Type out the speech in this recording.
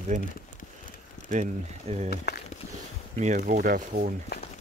Wenn mir Vodafone.